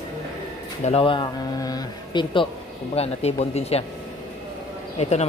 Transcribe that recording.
Dalawang pinto. Kumbaga natibon din siya. Ito naman.